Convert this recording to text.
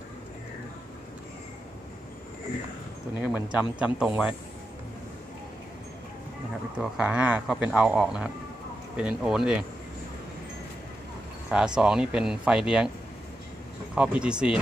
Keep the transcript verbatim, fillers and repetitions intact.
ตัวนี้ก็เหมือนจำจำตรงไว้ นะครับอีกตัวขาห้าก็เป็นเอาออกนะครับ เป็น เอ็น โอ นั่นเอง ขาสองนี่เป็นไฟเลี้ยง เข้า พี ที ซี.